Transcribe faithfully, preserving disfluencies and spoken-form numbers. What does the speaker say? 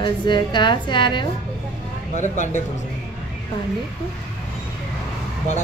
कहाँ से आ रहे हो? हमारे पांडेपुर से। पांडेपुर। बड़ा।